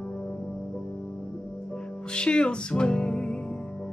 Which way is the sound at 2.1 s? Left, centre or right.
Centre.